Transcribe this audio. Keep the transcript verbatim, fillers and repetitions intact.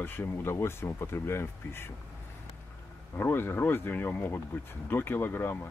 Большим удовольствием употребляем в пищу. Грозди, грозди у него могут быть до килограмма.